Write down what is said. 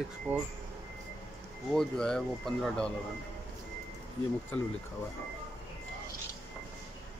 64 वो जो है वो $15 है। ये मुख्तलिफ लिखा हुआ है।